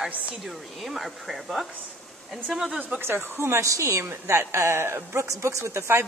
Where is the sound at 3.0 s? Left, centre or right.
Right.